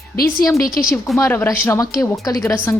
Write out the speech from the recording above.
DCM DK Shivakumar ಅವರ ಶ್ರಮಕ್ಕೆ ಒಕ್ಕಲಿಗರ ಸಂಘ.